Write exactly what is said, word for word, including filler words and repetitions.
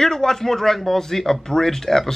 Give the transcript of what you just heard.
Here to watch more Dragon Ball Z Abridged episodes.